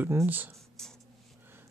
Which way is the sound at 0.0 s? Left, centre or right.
Right.